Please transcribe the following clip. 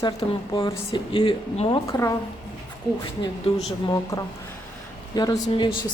Четвертому поверсі і мокро, в кухні дуже мокро. Я розумію, що